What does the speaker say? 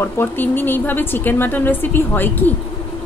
পরপর 3 দিন এইভাবে chicken mutton recipe হয় কি?